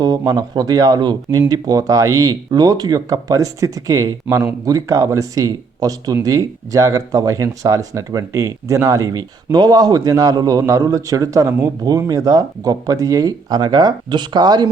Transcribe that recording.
మన హృదయాలు నిండిపోతాయి. లోతు యొక్క పరిస్థితికే మనం గురి కావలసి వస్తుంది. జాగ్రత్త వహించాల్సినటువంటి దినాలు ఇవి. నోవాహు దినాలలో నరుల చెడుతనము భూమి మీద గొప్పది అయి, అనగా దుష్కార్యము.